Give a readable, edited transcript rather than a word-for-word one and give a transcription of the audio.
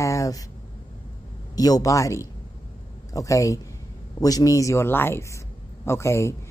Have your body, okay, which means your life, okay?